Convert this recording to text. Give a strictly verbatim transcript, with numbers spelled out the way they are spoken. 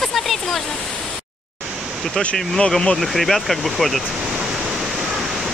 Посмотреть можно. Тут очень много модных ребят как бы ходят.